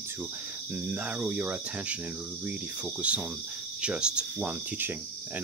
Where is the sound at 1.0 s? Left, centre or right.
Right.